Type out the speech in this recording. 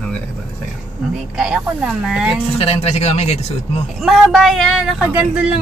Para sa'yo. Hindi, kaya ko naman. At sasakay tayong tricycle kami, ganito suot mo. Mahaba yan. Nakaganto lang.